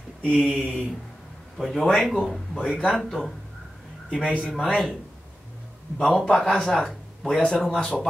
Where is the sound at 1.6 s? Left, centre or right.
Centre.